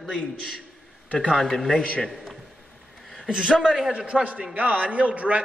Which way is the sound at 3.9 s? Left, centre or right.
Right.